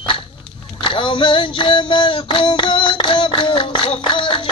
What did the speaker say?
يوم جملكم.